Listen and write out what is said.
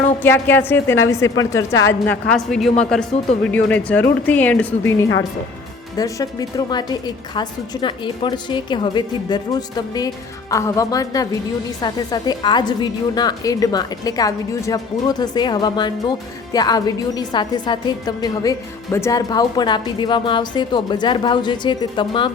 કયા કયા છે તેના વિશે પણ ચર્ચા આજના ખાસ વિડીયોમાં કરશું, તો વિડીયોને જરૂરથી એન્ડ સુધી નિહાળશો. દર્શક મિત્રો માટે એક ખાસ સૂચના એ પણ છે કે હવેથી દરરોજ તમને આ હવામાનના વિડીયોની સાથે સાથે આ જ વિડીયોના એન્ડમાં, એટલે કે આ વિડીયો જ્યાં પૂરો થશે હવામાનનો, ત્યાં આ વિડીયોની સાથે સાથે જ તમને હવે બજાર ભાવ પણ આપી દેવામાં આવશે. તો બજાર ભાવ જે છે તે તમામ